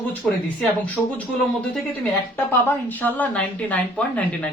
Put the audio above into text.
সবুজ করে দিছি এবং সবুজগুলোর মধ্যে থেকে তুমি একটা পাবা ইনশাল্লাহ 99.99।